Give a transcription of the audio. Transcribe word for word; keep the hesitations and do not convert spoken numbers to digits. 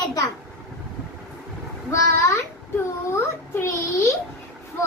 చేద్దాం. One two three.